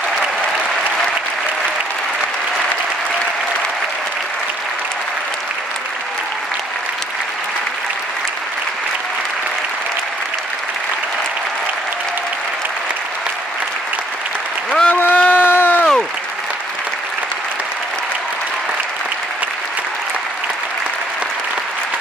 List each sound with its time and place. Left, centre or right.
14.9 s run: left